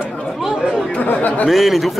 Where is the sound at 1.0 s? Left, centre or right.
Left.